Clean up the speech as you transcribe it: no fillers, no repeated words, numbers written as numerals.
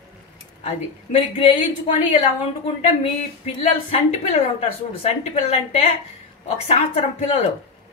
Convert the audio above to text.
అది మీరు గ్రహించుకొని ఇలా వండుకుంటే మీ పిల్లలు, సంటి పిల్లలు ఉంటారు చూడు, సంటి పిల్లలు అంటే 1 సంవత్సరం పిల్లలు.